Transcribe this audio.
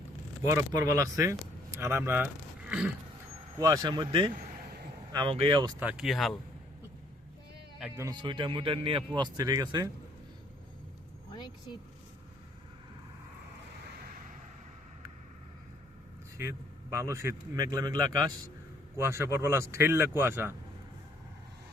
বরফ পড়বা লাগছে, আর আমরা কুয়াশার মধ্যে আমাকে এই অবস্থা, কি হাল। একজন সোয়েটার মুইটার নিয়ে পুরো অস্থির হয়ে গেছে। অনেক শীত। শীত, ভালো শীত, মেঘলা মেঘলা আকাশ, কুয়াশা পড়বা লাগছে, ঠেললা কুয়াশা।